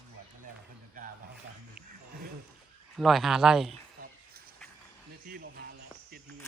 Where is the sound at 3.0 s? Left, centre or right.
Centre.